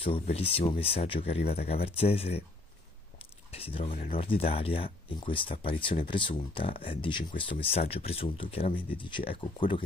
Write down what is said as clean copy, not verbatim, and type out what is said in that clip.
Questo bellissimo messaggio che arriva da Cavarzere, che si trova nel nord Italia, in questa apparizione presunta, dice in questo messaggio presunto chiaramente, dice: ecco, quello che